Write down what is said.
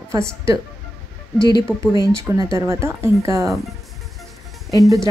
First జీడిపప్పు వేయించుకున్న తర్వాత ఇంకా ఎండు.